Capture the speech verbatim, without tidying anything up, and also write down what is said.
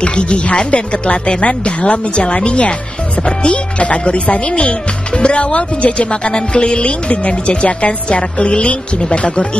Kegigihan dan ketelatenan dalam menjalaninya, seperti Batagor Isan ini. Berawal penjajah makanan keliling dengan dijajakan secara keliling, kini Batagor.